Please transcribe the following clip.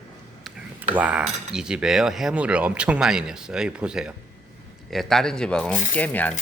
와, 이 집에요 해물을 엄청 많이 냈어요. 보세요. 예, 다른 집하고는 깨미 안.